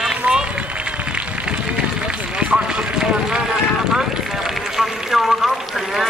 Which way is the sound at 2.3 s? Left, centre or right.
Centre.